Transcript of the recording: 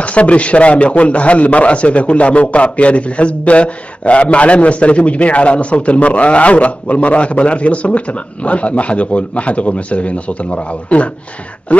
صبري الشرام يقول: هل المرأة سوف يكون لها موقع قيادي في الحزب؟ مع العلم السلفيين مجمعين على أن صوت المرأة عورة، والمرأة كما نعرف هي نصف المجتمع. ما حد يقول من السلفيين أن صوت المرأة عورة. نعم.